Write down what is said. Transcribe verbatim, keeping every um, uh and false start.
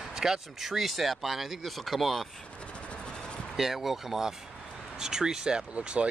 It's got some tree sap on it. I think this will come off. Yeah, it will come off. It's tree sap, it looks like.